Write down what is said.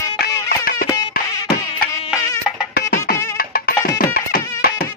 (no speech)